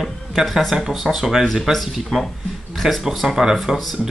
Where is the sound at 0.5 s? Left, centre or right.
Centre.